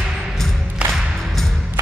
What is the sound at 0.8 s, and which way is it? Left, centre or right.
Music, right.